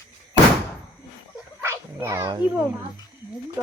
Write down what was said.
কি বোম?